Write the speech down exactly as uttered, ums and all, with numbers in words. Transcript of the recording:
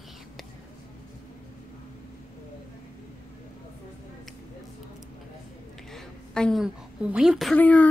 I am way prettier.